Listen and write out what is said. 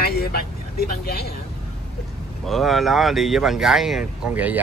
Ai vậy bạn đi bạn gái hả? Bữa đó đi với bạn gái con ghẹ.